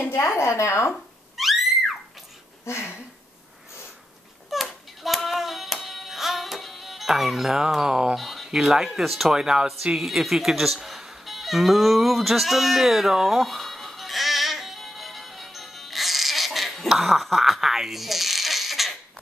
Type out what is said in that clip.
And Dada now. I know. You like this toy now. See if you could just move just a little.